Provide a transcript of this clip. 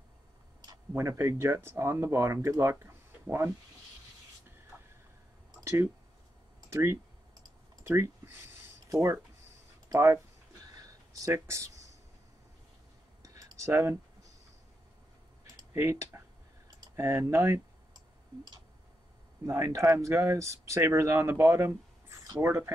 Winnipeg Jets on the bottom. Good luck. 1, 2, 3, 3, 4, 5, 6, 7, 8, and 9. 9 times, guys. Sabres on the bottom. Florida